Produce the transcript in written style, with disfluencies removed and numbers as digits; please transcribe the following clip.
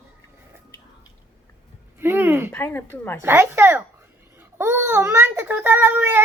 파인애플 맛이. 맛있어요. 오, 엄마한테 더 달라고 해야.